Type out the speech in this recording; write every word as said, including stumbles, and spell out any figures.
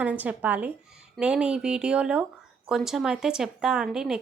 మనం చెప్పాలి. నేను ఈ వీడియోలో కొంచెం అయితే చెప్తా అండి.